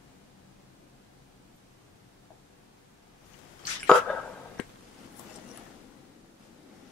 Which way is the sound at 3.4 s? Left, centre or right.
Left.